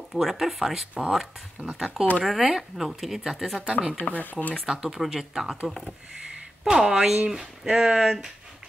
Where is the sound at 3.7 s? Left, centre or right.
Right.